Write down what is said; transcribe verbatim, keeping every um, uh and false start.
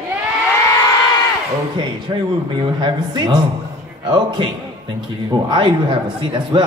Yes! Okay, Choi Wook, may you have a seat? Oh. Okay. Thank you. Oh, I do have a seat as well.